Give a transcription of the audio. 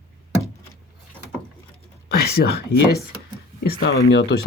Все, есть. І ставимо його точно.